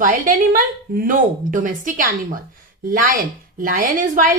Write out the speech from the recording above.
Wild animal? No, domestic animal. Lion. Lion is wild.